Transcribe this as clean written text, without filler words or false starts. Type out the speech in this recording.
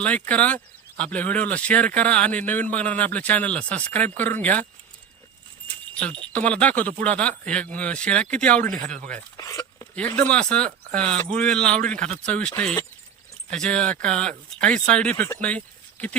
Like करा, आपल्या व्हिडिओला शेअर करा आणि नवीन बघणाऱ्यांना आपल्या चॅनलला सबस्क्राईब करून घ्या. तर तुम्हाला दाखवतो पुढं आता हे शेळ्या किती आवडीने खातात बघा. एकदम असं गुळवेलला आवडीने खातात, चविष्ट आहे, त्याचे काही साईड इफेक्ट नाही. किती.